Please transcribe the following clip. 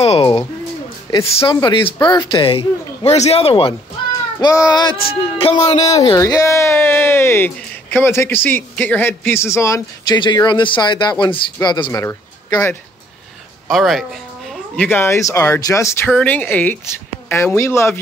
Oh, it's somebody's birthday. Where's the other one? What? Come on out here. Yay! Come on, take your seat. Get your headpieces on. JJ, you're on this side. That one's, well, it doesn't matter. Go ahead. All right. You guys are just turning 8, and we love